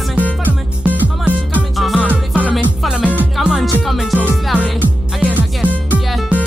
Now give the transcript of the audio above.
Follow me, come on, she coming through slowly. Follow me, follow me, come on, she coming through slowly. Again, again, yeah.